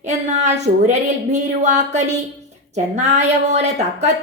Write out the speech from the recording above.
എന്നാൽ ശൂരരിൽ ഭീരുവാക്കലി ചെന്നായ പോലെ തക്ക.